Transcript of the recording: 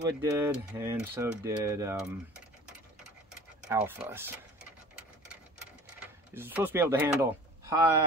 Did, and so did Alphas. It's supposed to be able to handle high.